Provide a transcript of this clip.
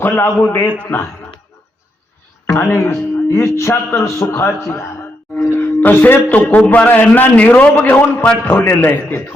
लागू देत नाही आणि इच्छा तर सुखाची आहे. तसे तुकोबारायांना निरोप घेऊन पाठवलेलं आहे तिथून.